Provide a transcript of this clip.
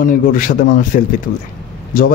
গরুর সাথে মানুষ সেলফি তুলে। জবাই।